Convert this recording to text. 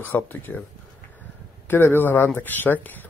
الخبط كده. كده بيظهر عندك الشكل.